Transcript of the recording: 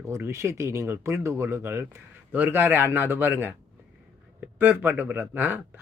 ஒரு விஷயத்தை நீங்கள் புரிந்து கொள்ளுங்கள். இருக்காரு அண்ணா, அது பாருங்க, எப்பேற்பட்டவர்.